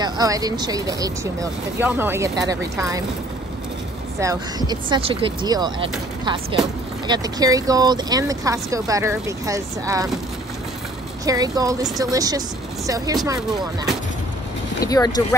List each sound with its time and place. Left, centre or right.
0.0 s speech: centre
4.2 s speech: centre
11.2 s speech: centre
14.9 s speech: centre